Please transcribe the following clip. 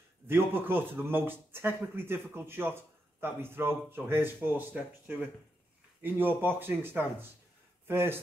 The uppercut, the most technically difficult shot that we throw. So here's 4 steps to it. In your boxing stance, first